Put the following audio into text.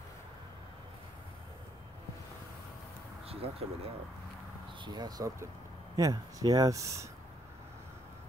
She's not coming out. She has something. Yeah, she has.